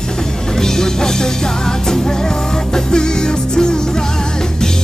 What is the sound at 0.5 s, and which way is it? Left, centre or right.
Music, centre.